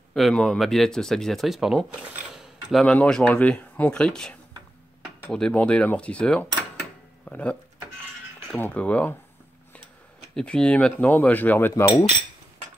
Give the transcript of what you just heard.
Ma biellette stabilisatrice, pardon. Là maintenant, je vais enlever mon cric pour débander l'amortisseur. Voilà, comme on peut voir. Et puis maintenant, je vais remettre ma roue.